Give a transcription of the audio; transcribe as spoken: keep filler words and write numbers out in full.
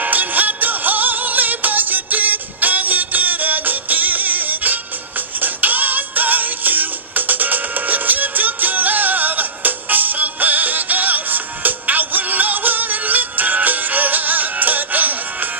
Didn't have to hold me, but you did, and you did, and you did. And I thank you. If you took your love somewhere else, I wouldn't know what it meant to be loved to death.